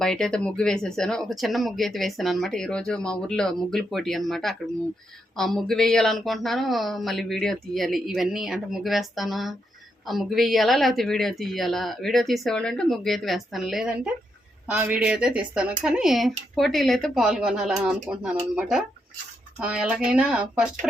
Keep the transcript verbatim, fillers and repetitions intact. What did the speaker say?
బయట అయితే ముగ్గు వేసేసాను. ఒక చిన్న ముగ్గు అయితే వేసాను అనమాట. ఈరోజు మా ఊర్లో ముగ్గులు పోటీ అనమాట. అక్కడ ఆ ముగ్గు వేయాలనుకుంటున్నాను, మళ్ళీ వీడియో తీయాలి. ఇవన్నీ అంటే ముగ్గు వేస్తానా, ఆ ముగ్గు వేయాలా లేకపోతే వీడియో తీయాలా? వీడియో తీసేవాళ్ళు అంటే ముగ్గు అయితే వేస్తాను, లేదంటే ఆ వీడియో అయితే తీస్తాను. కానీ పోటీలు అయితే పాల్గొనాలని అనుకుంటున్నాను అనమాట. ఎలాగైనా ఫస్ట్.